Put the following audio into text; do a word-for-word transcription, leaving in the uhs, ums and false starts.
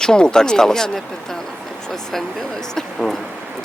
Чому так сталося? Ні, я не питала, там щось ганьбилася. Мгм.